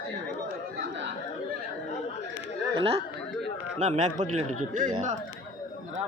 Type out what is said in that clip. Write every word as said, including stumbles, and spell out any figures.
ఏనా నా మేకపోతులు ఎటు చెప్తుందా?